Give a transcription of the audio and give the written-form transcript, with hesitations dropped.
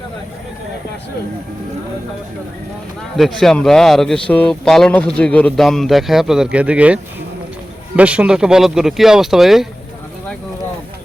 দেখছি আমরা আরো কিছু পালন উপযোগী গরুর দাম দেখাই আপনাদেরকে। এদিকে বেশ সুন্দর একটা বলদ গরু, কি অবস্থা ভাই?